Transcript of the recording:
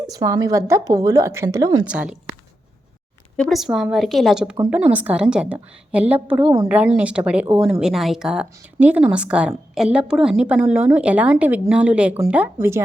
స్వామి వద్ద పువ్వులు అక్షంతలు ఉంచాలి. ఇప్పుడు స్వామివారికి ఇలా చెప్పుకుంటూ నమస్కారం చేద్దాం. ఎల్లప్పుడూ ఉండ్రాళ్ళని ఇష్టపడే ఓ వినాయక, నీకు నమస్కారం. ఎల్లప్పుడూ అన్ని పనుల్లోనూ ఎలాంటి విఘ్నాలు లేకుండా విజయం.